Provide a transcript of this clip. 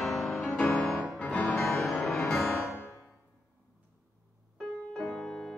(no speech)